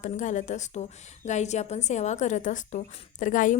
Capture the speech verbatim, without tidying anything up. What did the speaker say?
आपण घालत असतो, गाईची आपण सेवा करत असतो. तर गाई.